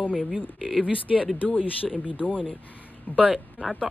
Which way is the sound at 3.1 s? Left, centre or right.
Left.